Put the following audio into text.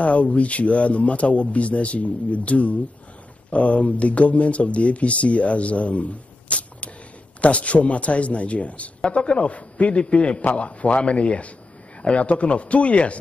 How rich you are, no matter what business you do, the government of the APC has traumatized Nigerians. We are talking of PDP in power for how many years? And we are talking of 2 years.